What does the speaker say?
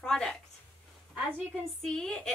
Product. As you can see, it